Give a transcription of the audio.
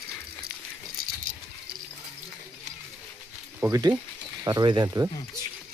1.65 అంటూ.